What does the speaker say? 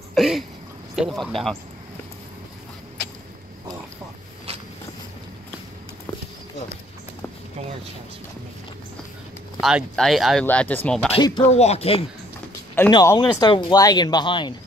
Stay the fuck down. Oh, fuck. Ugh. Don't worry, Travis. I at this moment. Keep her walking. No, I'm going to start lagging behind.